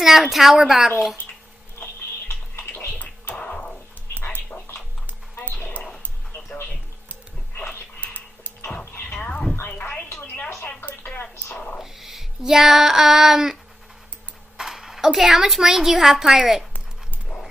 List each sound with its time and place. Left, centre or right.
0.0 s a woman's voice: centre
1.8 s tick-tock: left
3.0 s scratching: left
5.4 s dog: left
9.1 s a sound: left
11.8 s child singing: centre
14.6 s a sound: centre
15.2 s a woman's voice: centre